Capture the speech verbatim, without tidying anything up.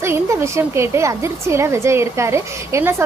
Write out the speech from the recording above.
இந்த விஷயம் கேட்டு அதிர்ச்சியில விஜய் இருக்காரு. என்ன.